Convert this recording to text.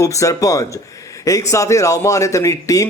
ઉપસરપંચ એક સાથે રાવમા અને તેમની ટીમ.